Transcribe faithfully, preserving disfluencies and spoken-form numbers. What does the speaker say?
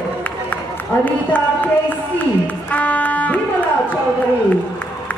Anita K C, Bimala Chaudhary.